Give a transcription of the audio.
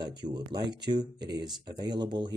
That you would like to. It is available here.